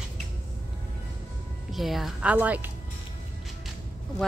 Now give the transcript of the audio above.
Yeah, I like what